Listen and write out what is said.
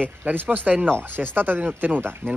La risposta è no, se è stata tenuta nel